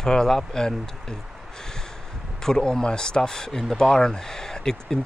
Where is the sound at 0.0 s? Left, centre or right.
Centre.